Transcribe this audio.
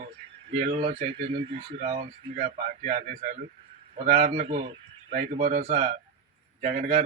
వీళ్ళలో చైతన్యం తీసుకురావాల్సిందిగా పార్టీ ఆదేశాలు. ఉదాహరణకు రైతు భరోసా జగన్ గారు.